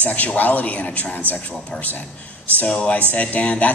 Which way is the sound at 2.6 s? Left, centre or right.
Left.